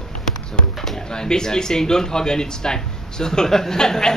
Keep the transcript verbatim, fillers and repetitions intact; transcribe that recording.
So Yeah, basically saying don't hog Anit's time. So.